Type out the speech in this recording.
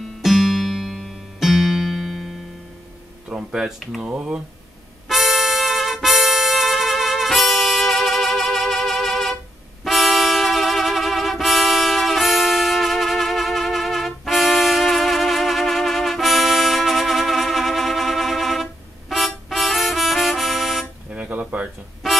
Trompete de novo. Aí vem aquela parte.